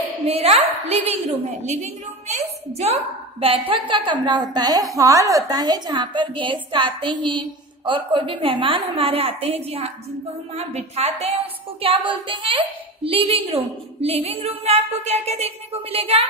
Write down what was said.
मेरा living room है। Living room means जो बैठक का कमरा होता है, हॉल होता है, जहाँ पर गेस्ट आते हैं और कोई भी मेहमान हमारे आते हैं, जिनको हम वहाँ बिठाते हैं, उसको क्या बोलते हैं? Living room. Living room में आपको क्या क्या देखने को मिलेगा?